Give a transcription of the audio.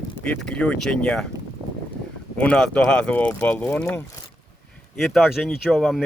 Підключення у нас до газового балону. І також нічого вам не.